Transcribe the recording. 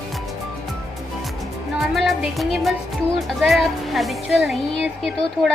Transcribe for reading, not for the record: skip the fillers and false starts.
Normal आप देखेंगे बस टू, अगर आप हैबिचुअल नहीं है इसके तो थोड़ा।